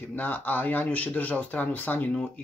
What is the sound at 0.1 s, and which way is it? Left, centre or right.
Speech, left.